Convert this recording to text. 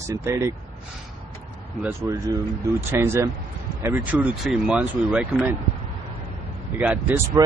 Synthetic. That's what you do change them every 2 to 3 months. We recommend. You got disc brake.